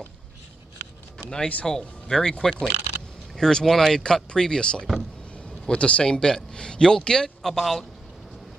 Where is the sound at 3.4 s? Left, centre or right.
Centre.